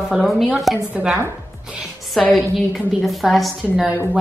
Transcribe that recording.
Follow me on Instagram so you can be the first to know